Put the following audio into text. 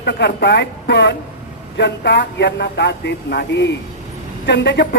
करतायत, पण जनता यांना दाद देत नाही. जनतेचे.